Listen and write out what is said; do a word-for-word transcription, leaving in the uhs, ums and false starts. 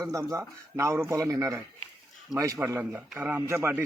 आमचा नावरूपाला नेणार आहे महेश पाटलांचा, कारण आमच्या पाठी.